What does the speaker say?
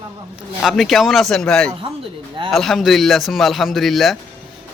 আপনি কেমন আছেন ভাই? আলহামদুলিল্লাহ। আলহামদুলিল্লাহ, সুম্মা আলহামদুলিল্লাহ।